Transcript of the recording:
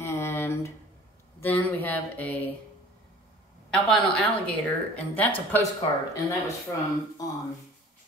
And then we have a albino alligator, and that's a postcard, and that was from